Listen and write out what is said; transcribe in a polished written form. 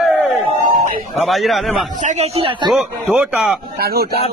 ဘာရေးတာလဲမ ဆိုင်ကယ်ရှိလား။ ဒိုတာ တာတို့တာ။